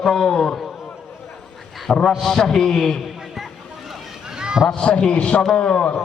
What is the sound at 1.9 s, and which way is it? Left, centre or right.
A man's voice, left.